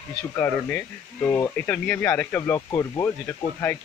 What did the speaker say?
কিছু কারণে। তো এটা নিয়ে আমি আরেকটা ব্লগ করব, যেটা কোথায়।